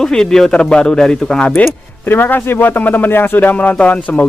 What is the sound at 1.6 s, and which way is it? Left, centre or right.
Speech, left.